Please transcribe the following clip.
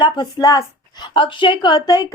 फसलास. अक्षय, कळतंय?